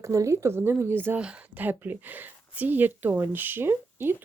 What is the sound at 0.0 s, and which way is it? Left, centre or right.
A woman's voice, right.